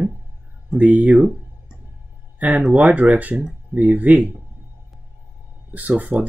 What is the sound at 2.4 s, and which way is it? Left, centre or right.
Speech, centre.